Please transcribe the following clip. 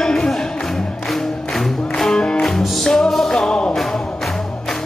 So long.